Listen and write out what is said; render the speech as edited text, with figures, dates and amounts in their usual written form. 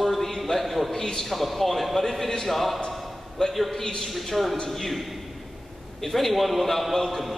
Worthy, let your peace come upon it. But if it is not, let your peace return to you. If anyone will not welcome